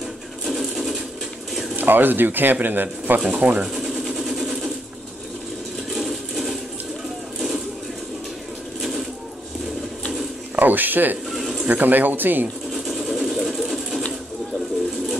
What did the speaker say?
Oh, there's a dude camping in that fucking corner. Oh shit. Here come their whole team.